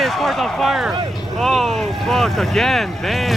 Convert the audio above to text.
His car's on fire. Oh, fuck, again, damn.